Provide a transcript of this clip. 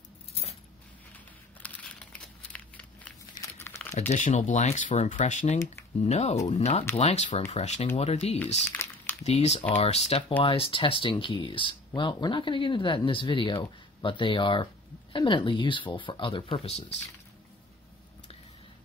Additional blanks for impressioning? No, not blanks for impressioning. What are these? These are stepwise testing keys. Well, we're not going to get into that in this video, but they are eminently useful for other purposes.